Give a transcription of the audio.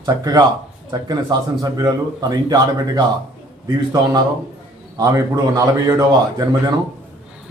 చక్కని శాసనసభ్యురాలు తన ఇంటి ఆడబిడ్డగా దీవిస్తూ ఉన్నారు. ఆమె ఇప్పుడు 47వ జన్మదినం.